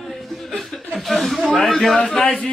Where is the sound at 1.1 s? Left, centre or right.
Centre.